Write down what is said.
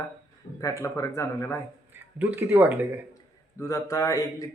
फॅटला फरक जाणवलेला आहे. दूध किती वाढले काय? दूध आता 1 लिटर.